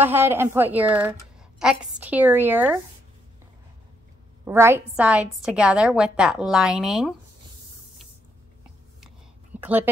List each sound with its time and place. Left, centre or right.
0.0 s a woman's voice: centre
4.5 s a woman's voice: centre
9.6 s a woman's voice: centre